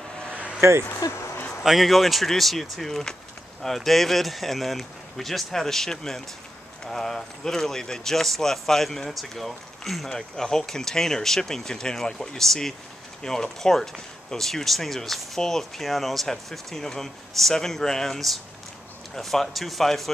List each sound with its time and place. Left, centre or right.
0.3 s vehicle: right
0.6 s speech: right
0.9 s speech: left
1.6 s speech: centre